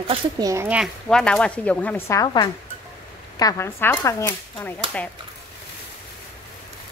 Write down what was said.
Có sức nhẹ nha, quá đã qua sử dụng 26 phân, cao khoảng 6 phân nha. Con này rất đẹp.